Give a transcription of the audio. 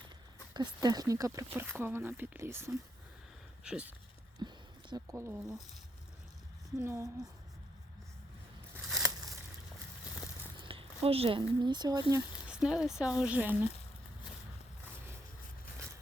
Якась техніка припаркована під лісом. Щось закололо много. Ожини. Мені сьогодні снилися ожини.